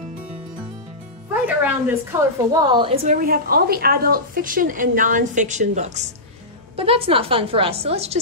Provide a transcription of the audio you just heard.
Right around this colorful wall is where we have all the adult fiction and non-fiction books. But that's not fun for us, so let's just